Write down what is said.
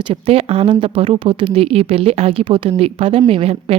చెప్తే ఆనంద పరువు పోతుంది, ఈ పెళ్ళి ఆగిపోతుంది. పదమ్మి.